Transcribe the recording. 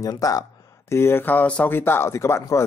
Nhấn tạo. Thì sau khi tạo thì các bạn có